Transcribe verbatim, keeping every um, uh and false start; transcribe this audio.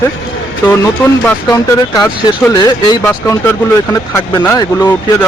তো নতুন বাস কাউন্টারের কাজ শেষ হলে এই বাস কাউন্টারগুলো এখানে থাকবে না, এগুলো উঠিয়ে দেওয়া।